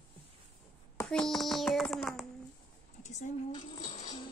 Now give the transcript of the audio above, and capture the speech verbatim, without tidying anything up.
Please, Mom. Because I'm holding the